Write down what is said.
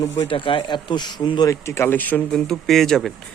টাকায় এত সুন্দর একটি কালেকশন কিন্তু পেয়ে যাবেন।